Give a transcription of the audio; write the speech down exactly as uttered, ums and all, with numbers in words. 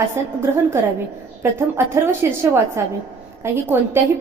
आसन ग्रहण करावे. प्रथम अथर्व शीर्ष वाचावे, कारण की कोणत्याही.